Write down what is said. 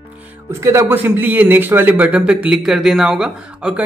उसके बाद आपको सिंपली ये नेक्स्ट वाले बटन पे क्लिक कर देना होगा और।